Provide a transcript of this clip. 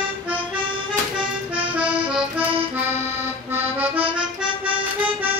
(no speech)